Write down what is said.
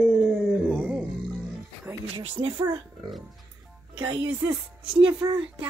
Oh, go use your sniffer. Go use this sniffer.